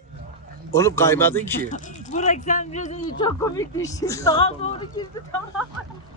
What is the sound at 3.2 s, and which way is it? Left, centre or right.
Speech, centre.